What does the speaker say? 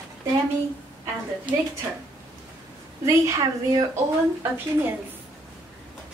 Demi, and Victor. They have their own opinions.